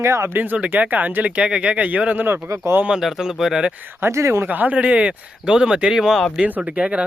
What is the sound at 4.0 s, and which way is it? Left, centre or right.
Speech, right.